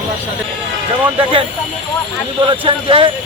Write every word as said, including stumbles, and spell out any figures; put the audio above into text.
যেমন দেখেন, উনি বলেছেন যে।